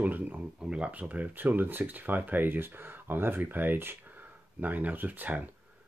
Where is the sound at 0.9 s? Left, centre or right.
Right.